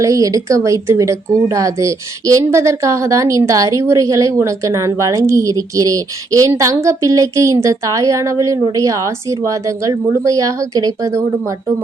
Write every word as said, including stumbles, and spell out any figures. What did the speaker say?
எடுக்க வைத்துவிடக்கூடாது என்பதற்காக தான் இந்த அறிவுரைகளை உனக்கு நான் வழங்கி இருக்கிறேன். என் தங்க பிள்ளைக்கு இந்த தாயானவளினுடைய ஆசீர்வாதங்கள் முழுமையாக கிடைப்பதோடு மட்டும்.